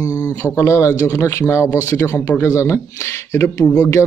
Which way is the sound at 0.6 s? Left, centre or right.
Left.